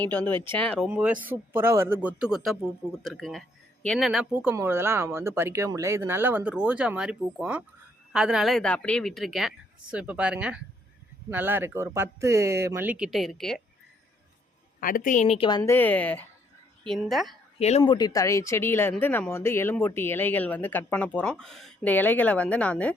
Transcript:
வாங்கிட்டு வந்து வச்சேன். ரொம்பவே சூப்பராக வருது. கொத்து கொத்தாக பூ பூத்துருக்குங்க. என்னென்னா பூக்கும் பொழுதெல்லாம் வந்து பறிக்கவே முடியல. இது நல்லா வந்து ரோஜா மாதிரி பூக்கும். அதனால் இதை அப்படியே விட்டுருக்கேன். ஸோ இப்போ பாருங்கள், நல்லா இருக்குது. ஒரு 10 மல்லிக்கிட்ட இருக்குது. அடுத்து இன்றைக்கி வந்து இந்த எலும்பொட்டி தழை செடியிலேருந்து நம்ம வந்து எலும்பொட்டி இலைகள் வந்து கட் பண்ண போகிறோம். இந்த இலைகளை வந்து நான்